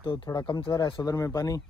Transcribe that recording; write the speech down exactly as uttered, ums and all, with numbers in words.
तो थोड़ा कम चल रहा है सोलर में पानी।